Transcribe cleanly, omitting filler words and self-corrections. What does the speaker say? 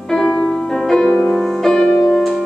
(no speech)